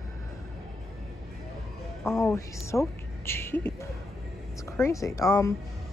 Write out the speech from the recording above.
Oh, he's so cheap. It's crazy.